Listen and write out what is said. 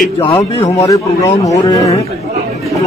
जहां भी हमारे प्रोग्राम हो रहे हैं।